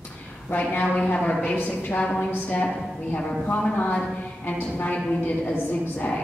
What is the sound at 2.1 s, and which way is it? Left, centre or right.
A woman's voice, left.